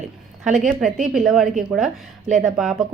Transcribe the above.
అలాగే ప్రతి పిల్లవాడికి కూడా లేదా పాపకు.